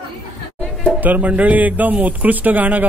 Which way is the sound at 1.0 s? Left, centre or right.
Right.